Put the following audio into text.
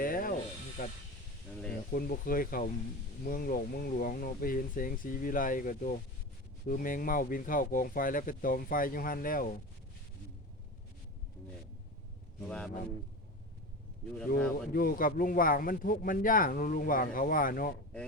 วมันก็ นั่นแหละ คนบ่เคยเข้าเมืองหลวงเมืองหลวงเนาะไปเห็นแสงสีวิไลก็โตคือแมงเม่าบินเข้ากองไฟแล้วไปตอมไฟอยู่หั่นแล้ว นั่นแหละเพราะว่ามันอยู่ อยู่ ลำเฮามัน อยู่กับลุงหว่างมันทุกข์มันยากเนาะลุงหว่างเขาว่าเนาะ เอ